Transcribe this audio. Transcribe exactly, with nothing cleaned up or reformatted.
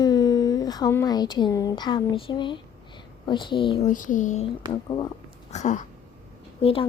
คือเขาหมายถึงทำใช่ไหม โอเค โอเคเราก็บอกค่ะ วิดัง